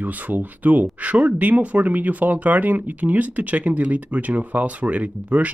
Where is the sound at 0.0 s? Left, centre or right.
Right.